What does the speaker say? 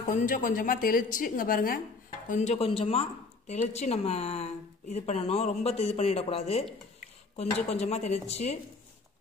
கொஞ்சம் கொஞ்சமாக தெளித்து, இங்கே பாருங்கள், கொஞ்சம் கொஞ்சமாக தெளித்து நம்ம இது பண்ணணும். ரொம்ப இது பண்ணிடக்கூடாது. கொஞ்சம் கொஞ்சமாக தெளித்து.